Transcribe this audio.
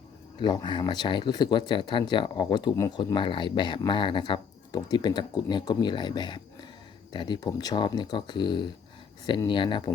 ลองหามาใช้รู้สึกว่าท่านจะออกวัตถุมงคลมาหลายแบบมากนะครับ ตรงที่เป็นตะกรุดเนี่ยก็มีหลายแบบ แต่ที่ผมชอบเนี่ยก็คือเส้นนี้นะผม